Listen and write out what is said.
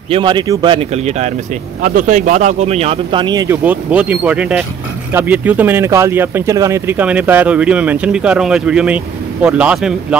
ये हमारी ट्यूब बाहर निकल गई है टायर में से। अब दोस्तों एक बात आपको मैं यहाँ पे बतानी है जो बहुत बहुत इंपॉर्टेंट है। अब ये ट्यूब तो मैंने निकाल दिया, पंचर लगाने का तरीका मैंने बताया था, वीडियो में मेंशन भी कर रहा हूँ इस वीडियो में ही, और लास्ट